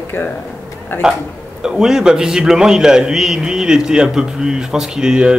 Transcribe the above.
Avec lui. Oui, bah visiblement, lui, il était un peu plus. Je pense qu'il est.